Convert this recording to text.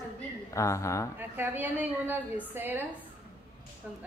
Ajá. Acá vienen unas viseras.